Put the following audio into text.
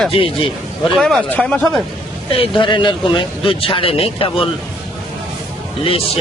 জি জি। কয় মাস? 6 মাস হবে? এই ধরেন এরকম দুধ ছাড়েনি, কেবল লেস।